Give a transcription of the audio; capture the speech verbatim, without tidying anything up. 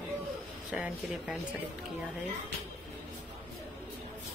शयान के लिए pant select किया है।